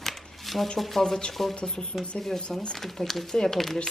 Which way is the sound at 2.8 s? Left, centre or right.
Centre.